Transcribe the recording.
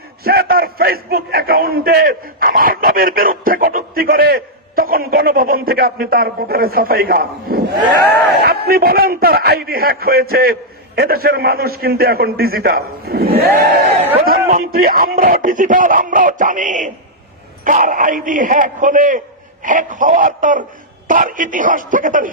সে তার ফেসবুক অ্যাকাউন্টে আমার নবীর বিরুদ্ধে কটূক্তি করে, তখন গণভবন থেকে আপনি তার ব্যাপারে সাফাই গান, আপনি বলেন তার আইডি হ্যাক হয়েছে। এদেশের মানুষ কিন্তু এখন ডিজিটাল। প্রধানমন্ত্রী, আমরাও ডিজিটাল, আমরাও জানি কার আইডি হ্যাক হলে হ্যাক হওয়ার তার ইতিহাস থেকে তার।